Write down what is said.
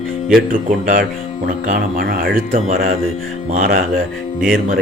ஏற்றுக்கொண்டால் உனக்கான மன அழுத்தம் வராது. மாறாக நேர்மறை.